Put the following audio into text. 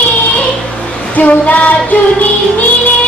চুনা চুনি মিলে।